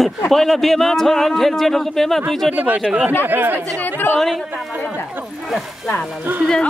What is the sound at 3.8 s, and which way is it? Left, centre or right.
Speech, left.